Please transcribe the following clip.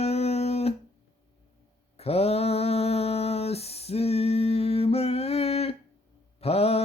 가슴을.